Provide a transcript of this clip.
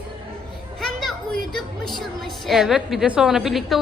Hem de uyuduk mışıl mışıl. Evet, bir de sonra birlikte.